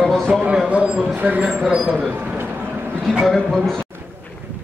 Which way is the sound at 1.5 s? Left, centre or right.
Centre.